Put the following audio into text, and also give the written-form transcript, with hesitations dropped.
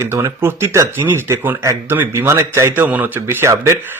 কিন্তু মানে প্রতিটা জিনিস দেখুন একদমই বিমানের চাইতেও মনে হচ্ছে বেশি আপডেট।